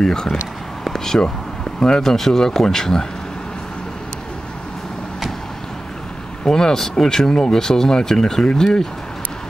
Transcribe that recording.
Уехали. Все. На этом все закончено. У нас очень много сознательных людей.